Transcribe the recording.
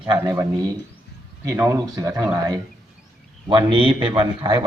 ชาติในวันนี้ พี่น้องลูกเสือทั้งหลาย วันนี้เป็นวันคล้าย